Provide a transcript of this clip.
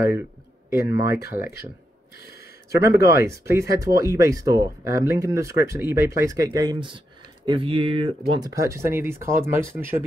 In my collection. So remember, guys, please head to our eBay store. Link in the description, eBay Playscape Games. If you want to purchase any of these cards, most of them should be